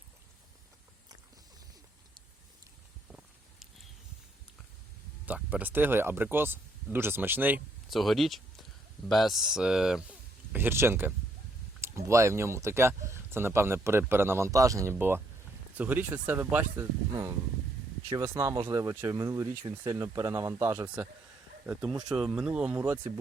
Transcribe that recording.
Так, перестиглий абрикос, дуже смачний цьогоріч, без гірчинки. Буває в ньому таке, це, напевне, при перенавантаженні, бо цьогоріч ось це ви бачите, ну, чи весна, можливо, чи минулоріч він сильно перенавантажився. Тому що в минулому році